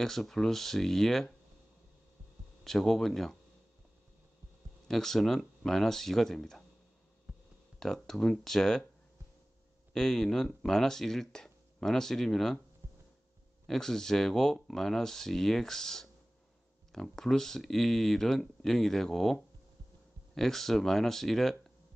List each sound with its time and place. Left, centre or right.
0.0 s speech: centre
2.6 s speech: centre
4.8 s speech: centre
7.3 s a sound: centre
7.8 s speech: centre
9.9 s speech: centre
12.8 s a sound: right
13.7 s speech: centre